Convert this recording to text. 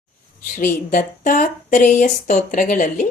Shri Dattatreya ಸ್ತೋತ್ರಗಳಲ್ಲಿ.